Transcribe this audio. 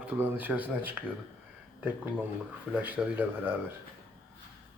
Kutuların içerisinden çıkıyordu. Tek kullanımlık flaşlarıyla beraber.